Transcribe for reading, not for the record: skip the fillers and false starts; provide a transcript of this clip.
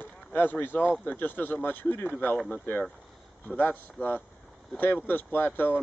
As a result, there just isn't much hoodoo development there. So that's the Table Cliffs Plateau.